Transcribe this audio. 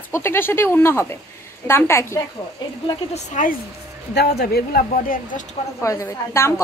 প্রত্যেকটার সাথে ওড়না হবে, দামটা একই। দেখো এগুলা কিন্তু সাইজ দেওয়া যাবে, এগুলা বডি অ্যাডজাস্ট করা যাবে। দাম।